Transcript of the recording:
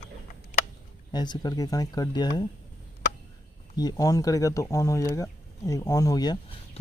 ऐसे करके कनेक्ट कर दिया है। ये ऑन करेगा तो ऑन हो जाएगा, ये ऑन हो गया।